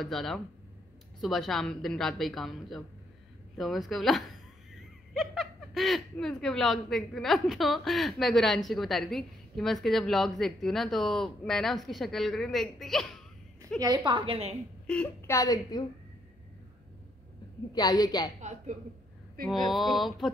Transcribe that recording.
ज़्यादा सुबह शाम दिन रात वही काम है मुझे। तो मैं उसके व्लॉग्स देखती हूँ ना, तो मैं गुरांशी को बता रही थी कि मैं उसके जब व्लॉग्स देखती हूँ ना तो मैं ना उसकी शक्ल को नहीं देखती। यार ये पागल है। क्या देखती हूँ? क्या ये क्या है? हाँ।